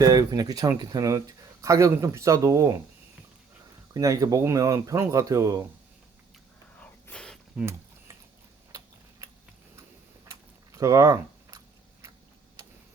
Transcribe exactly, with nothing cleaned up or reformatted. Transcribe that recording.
그냥 귀찮은 귀찮은 가격은 좀 비싸도 그냥 이렇게 먹으면 편한 것 같아요. 음. 제가.